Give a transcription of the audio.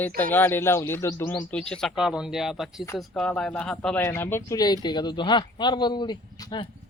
इथं गाडी लावली, दद्दू म्हणतोय चिचा काढून द्या. आता चिचच काढायला हाताला येणार. बघ तुझ्या येते का दद्दू? हा, मार बरं उडी. हा.